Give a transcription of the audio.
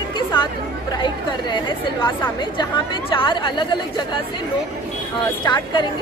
के साथ राइड कर रहे हैं सिलवासा में, जहां पे 4 अलग अलग जगह से लोग स्टार्ट करेंगे।